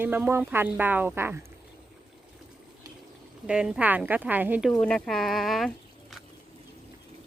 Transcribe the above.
มะม่วงพันเบาค่ะ เดินผ่านก็ถ่ายให้ดูนะคะ